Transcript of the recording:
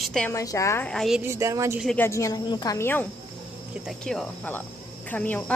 Sistema já. Aí eles deram uma desligadinha no caminhão, que tá aqui, ó. Olha lá. Caminhão.